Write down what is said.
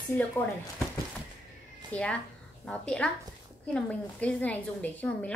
Silicone này, thì nó tiện lắm. Khi là mình cái này dùng để khi mà mình.